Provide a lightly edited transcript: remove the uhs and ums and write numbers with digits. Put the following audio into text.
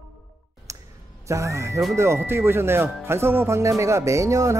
자, 여러분들 어떻게 보셨나요? 관성어 박람회가 매년